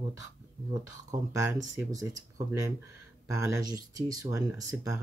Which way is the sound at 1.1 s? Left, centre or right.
Centre.